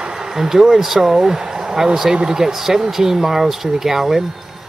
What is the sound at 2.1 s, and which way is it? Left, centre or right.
Speech, right.